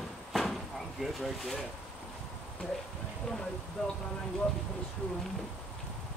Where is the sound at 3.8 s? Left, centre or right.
Centre.